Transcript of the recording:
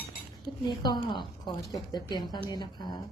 คลิปนี้ก็ขอจบแต่เพียงเท่านี้นะคะ